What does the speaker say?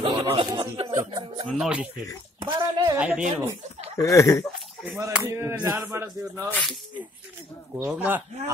ನೋಡಿ. ಕೋಮ.